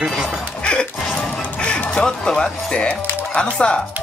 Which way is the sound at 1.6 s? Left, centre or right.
Centre.